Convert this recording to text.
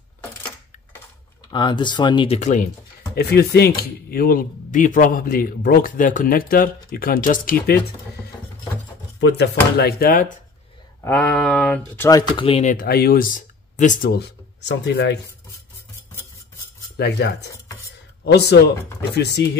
And this fan need to clean. If you think you will be probably broke the connector, you can just keep it, put the fan like that and try to clean it. I use this tool, something like that. Also, if you see